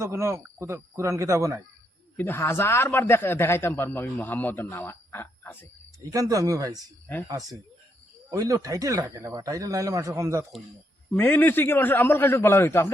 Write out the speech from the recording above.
তো কোনো কোরআন কিতাবও নাই। কিন্তু হাজার বার দেখাইতাম পারবো আমি মোহাম্মদের নাম আছে। এখান তো আমিও পাইছি। হ্যাঁ? আছে। অইলেও টাইটেল রাখে না বা, টাইটেল নাইলে মানুষ কমজাত কইল। মেইন হইছে কি, মানুষের আমল খাইলে ভালা হইতো। আপনি।